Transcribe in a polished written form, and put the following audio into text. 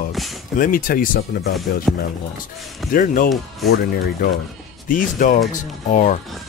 And let me tell you something about Belgian Malinois. They're no ordinary dog. These dogs are